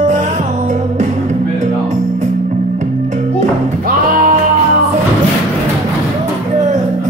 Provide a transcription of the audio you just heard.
You're committed now.